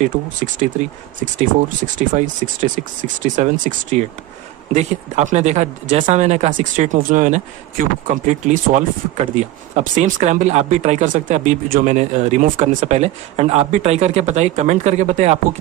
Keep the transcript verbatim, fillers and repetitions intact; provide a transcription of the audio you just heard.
Two, sixty three, sixty four, sixty five, sixty six, sixty seven, sixty eight. देखिए, आपने देखा, जैसा मैंने कहा, sixty eight moves में मैंने cube completely solve कर दिया। अब सेम स्क्रैम्बल आप भी ट्राई कर सकते हैं, अभी जो मैंने रिमूव करने से पहले, एंड आप भी ट्राई करके बताइए, कमेंट करके बताइए आपको।